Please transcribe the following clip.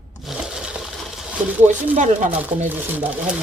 그리고 신발을 하나 보내주신다고 했는데.